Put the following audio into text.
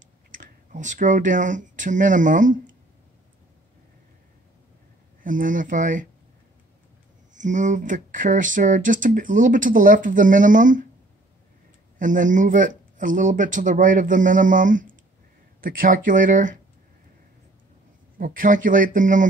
I'll scroll down to minimum, and then if I move the cursor just a little bit to the left of the minimum, and then move it a little bit to the right of the minimum, the calculator will calculate the minimum.